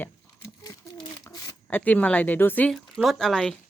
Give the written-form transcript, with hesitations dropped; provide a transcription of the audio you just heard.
ไอติมอะไรเนี่ยดูสิรสอะไร